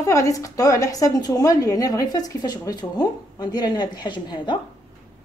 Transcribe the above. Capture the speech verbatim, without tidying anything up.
صافي غادي تقطعوا على حساب نتوما اللي يعني الرغيفات كيفاش بغيتوهم. غندير أنا هذا الحجم هذا.